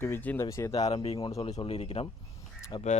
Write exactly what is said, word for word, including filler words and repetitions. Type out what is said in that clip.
ஊக்குவிச்சு இந்த விஷயத்தை ஆரம்பிங்கன்னு சொல்லி சொல்லியிருக்கிறோம். அப்போ.